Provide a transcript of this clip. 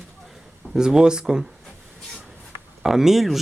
з воском. А міль вже.